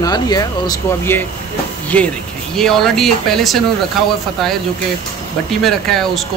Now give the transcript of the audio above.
बना लिया है और उसको अब ये देखें, ये ऑलरेडी एक पहले से उन्होंने रखा हुआ है फ़तायर जो कि भट्टी में रखा है, उसको।